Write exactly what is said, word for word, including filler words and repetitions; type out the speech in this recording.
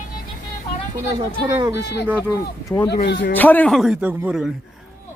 손에서 촬영하고 있습니다. 좀 조언 좀 해주세요. 촬영하고 있다고 모르겠네.